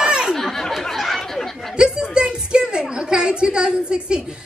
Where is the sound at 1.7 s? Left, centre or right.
Right.